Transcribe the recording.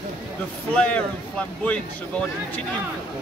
The flair and flamboyance of Argentinian football.